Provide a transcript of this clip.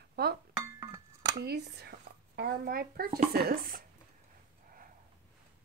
Well, these are my purchases.